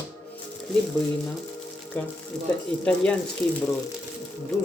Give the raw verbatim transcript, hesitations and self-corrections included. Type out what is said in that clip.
Хлібина. Іта- Італійський брод. Дуже.